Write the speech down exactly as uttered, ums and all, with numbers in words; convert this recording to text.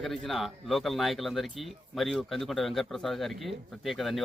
సహకరించిన లోకల్ నాయకులందరికీ మరియు కందికుంట వెంకటప్రసాద్ గారికి ప్రత్యేక ధన్యవాదాలు.